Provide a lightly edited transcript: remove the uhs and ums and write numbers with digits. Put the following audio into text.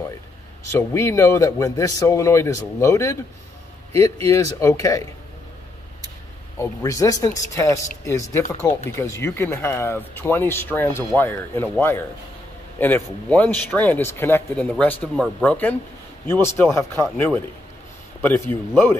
So we know that when this solenoid is loaded, it is okay. A resistance test is difficult because you can have 20 strands of wire in a wire, and if one strand is connected and the rest of them are broken, you will still have continuity. But if you load